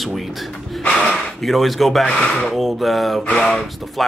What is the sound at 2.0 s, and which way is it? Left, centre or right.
Speech, left.